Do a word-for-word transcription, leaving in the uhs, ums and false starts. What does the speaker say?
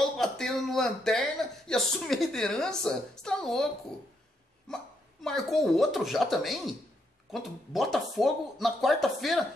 Batendo no Lanterna e assume a liderança. Você tá louco. Marcou o outro já também? Quanto Botafogo na quarta-feira.